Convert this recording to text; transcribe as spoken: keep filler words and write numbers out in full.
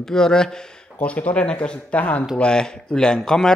Pyöreä, koska todennäköisesti tähän tulee Ylen kamera.